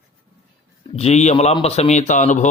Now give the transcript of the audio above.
జై అమలాంబ సమేత అనుభవ.